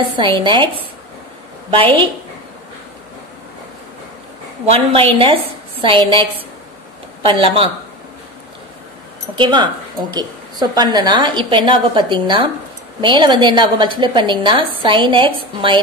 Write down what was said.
Sin x by 1 minus sin x பண்ணலாமா? ஓகேவா? Okay. So பண்ணனா இப்போ என்ன ஆகும் பார்த்தீங்கன்னா, மேலே வந்து என்ன ஆகும்? மல்டிப்ளை பண்ணீங்கன்னா sin x.